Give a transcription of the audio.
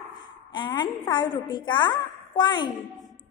and 5 rupee का coin.